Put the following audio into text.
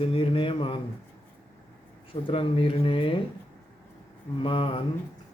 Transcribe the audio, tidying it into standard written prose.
নির্ণেয় মান। সুতরাং নির্ণেয় মান।